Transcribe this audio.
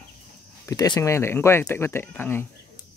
Pitik sing melek, engko tek tek tak ngei.